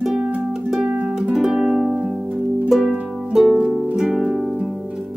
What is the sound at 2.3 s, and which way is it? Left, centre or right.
Harp, right.